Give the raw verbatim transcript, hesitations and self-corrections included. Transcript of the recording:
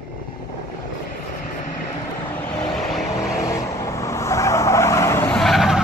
(no speech)